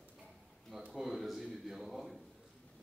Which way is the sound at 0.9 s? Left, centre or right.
Centre.